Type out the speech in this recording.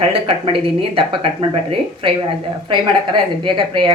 ಸಣ್ಣ ಕಟ್ ಮಾಡಿದ್ದೀನಿ, ದಪ್ಪ ಕಟ್ ಮಾಡಬೇಡ್ರಿ. ಫ್ರೈ ಮಾಡೋಕ್ಕಾರ ಅದು ಬೇಗ ಫ್ರೈ.